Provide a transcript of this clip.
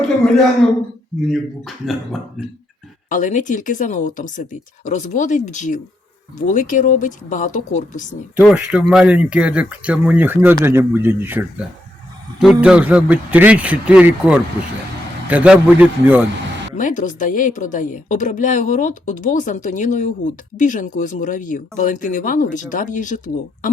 Потом глянул, мне бук нормально. Але не тільки за ноутом сидить, розводить бджіл. Вулики робить багатокорпусні. То, что маленькие, так там у них меда не будет ни черта. Тут должно быть 3-4 корпуса. Тогда будет мед. Мед роздає і продає. Обробляє город удвох з Антоніною Гуд, біженкою з Мурав'їв. Валентин Іванович дав їй житло. А